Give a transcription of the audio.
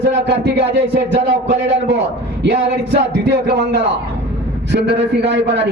कार्तिक अजय शेठ जाधव कलेढोण बोध या गाडीचा द्वितीय क्रमांकाला. सुंदर अशी गाडी पळाली.